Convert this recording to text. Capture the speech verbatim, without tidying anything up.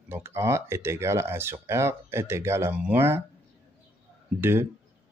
Donc A est égal à un sur R est égal à moins deux.